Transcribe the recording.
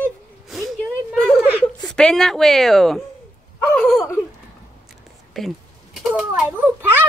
Enjoy my life. Spin that wheel. Spin. Oh, I'm all.